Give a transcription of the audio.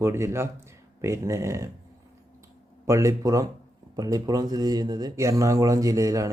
ജില്ല. പിന്നെ പള്ളിപ്പുറം സ്ഥിതി ചെയ്യുന്നത് എറണാകുളം ജില്ലയിലാണ്.